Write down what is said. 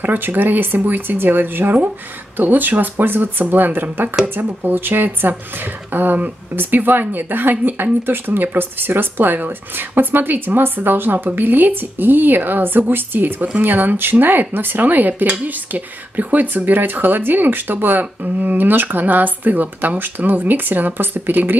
Короче говоря, если будете делать в жару, то лучше воспользоваться блендером. Так хотя бы получается взбивание, да, а не то, что у меня просто все расплавилось. Вот смотрите, масса должна побелеть и загустеть. Вот у меня она начинает, но все равно я периодически приходится убирать в холодильник, чтобы немножко она остыла, потому что, ну, в миксере она просто перегрелась.